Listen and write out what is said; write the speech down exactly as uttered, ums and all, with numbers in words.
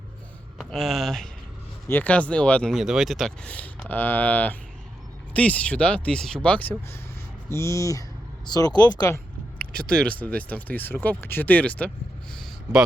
Е, яка з них, ладно, ні, давайте так. Е, тисячу, да? Тисячу баксів. І сороковка чотириста десь там стоїть сороковка, чотириста.